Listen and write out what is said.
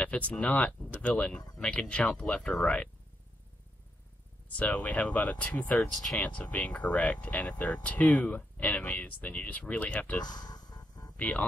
If it's not the villain, make a jump left or right. So we have about a 2/3 chance of being correct, and if there are two enemies, then you just really have to be